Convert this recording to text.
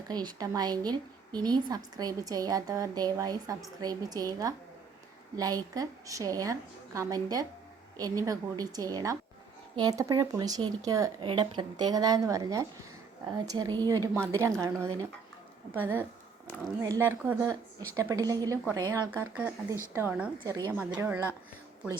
ഇഷ്ടമായെങ്കിൽ ഇനിയും സബ്സ്ക്രൈബ് ചെയ്യാത്തവർ ദയവായി സബ്സ്ക്രൈബ് ചെയ്യുക. Like, share, comment എന്നിവ കൂടി ചെയ്യണം. ഏത്തപ്പഴ പുളിശ്ശേരിയുടെ പ്രത്യേകത എന്ന് പറഞ്ഞാൽ ചെറിയൊരു മധുരം കാണും അതിന്. അപ്പോൾ അത് എല്ലാവർക്കും അത് ഇഷ്ടപ്പെടില്ലെങ്കിലും കുറേ ആൾക്കാർക്ക് അത് ഇഷ്ടമാണ്, ചെറിയ മധുരമുള്ള പുളി.